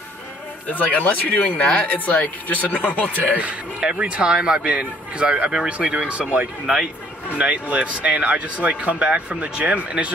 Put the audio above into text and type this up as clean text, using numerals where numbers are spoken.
It's like, unless you're doing that, it's like just a normal day. Every time I've been, because I've been recently doing some like night lifts, and I just like come back from the gym and it's